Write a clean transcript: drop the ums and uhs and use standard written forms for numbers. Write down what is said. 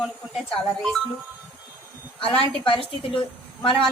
కొనుక్కుంటే చాలా రేట్లు. అలాంటి పరిస్థితులు మనం.